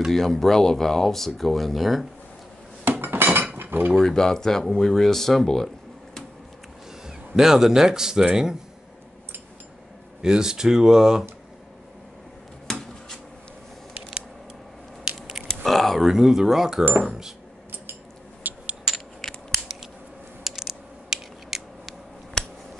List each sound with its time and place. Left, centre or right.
0.1 s speech: centre
2.8 s dishes: right
3.5 s cutlery: right
3.9 s speech: centre
7.1 s a man's voice: centre
10.2 s speech: centre
12.6 s a sound: centre
15.1 s burping: centre
15.4 s biting: centre
16.0 s speech: centre
18.4 s a sound: right
20.4 s mechanisms: centre
22.4 s scissors: centre